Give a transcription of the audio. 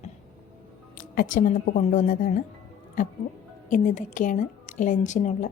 അച്ഛൻ വന്നപ്പോൾ കൊണ്ടുവന്നതാണ്. അപ്പോൾ ഇന്നിതൊക്കെയാണ് ലഞ്ചിനുള്ള.